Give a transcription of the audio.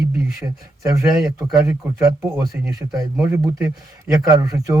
Більше. Це вже, як то кажуть, курчат по осені вважають. Може бути, я кажу, що цього.